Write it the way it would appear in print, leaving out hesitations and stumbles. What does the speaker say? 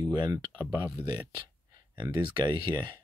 Went above that, and this guy here.